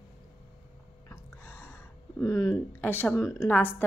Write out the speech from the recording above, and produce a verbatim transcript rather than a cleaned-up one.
এসব নাস্তা।